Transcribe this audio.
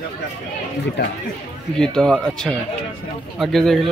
Guitar. Guitar अच्छा है। आगे देख लो।